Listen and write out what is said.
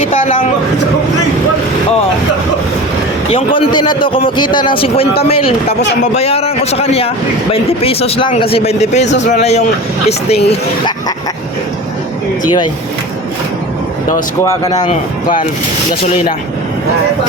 Ng oh. Yung konti na to kumikita ng 50 mil. Tapos ang babayaran ko sa kanya 20 pesos lang kasi 20 pesos na lang yung sting. Sige, bye. Tapos kuha ka ng kuan, gasolina.